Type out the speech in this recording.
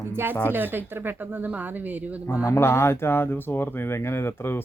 വിചാരിച്ചില്ല കേട്ടോ ഇത്ര പെട്ടെന്ന് അത് മാറി വരുമെന്ന്. നമ്മൾ ആ ദിവസം ഓർത്ത് ഇതെങ്ങനെ ഇത് എത്ര ദിവസം.